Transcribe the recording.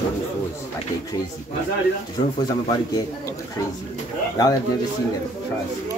Jordan 4s, but they crazy, bro. The Jordan 4s I'm about to get, crazy. Y'all have never seen them, trust.